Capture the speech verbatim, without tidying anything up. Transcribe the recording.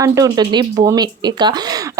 అంటూ ఉంటుంది భూమి. ఇక.